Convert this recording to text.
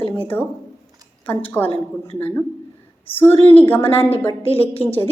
మీతో పంచుకోవాలనుకుంటున్నాను. సూర్యుని గమనాన్ని బట్టి లెక్కించేది.